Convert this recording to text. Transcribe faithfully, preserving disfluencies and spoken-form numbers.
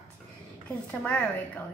Because tomorrow we're going.